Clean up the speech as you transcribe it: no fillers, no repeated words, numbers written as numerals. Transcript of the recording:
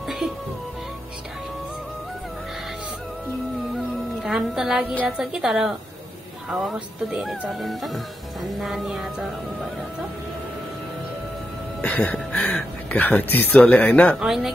घाम त लागिरहेछ कि, तर हावा कस्तो धेरै चल्यो नि त, झन् नानी आज उ भइरहेछ। चिसोले होइन? होइन।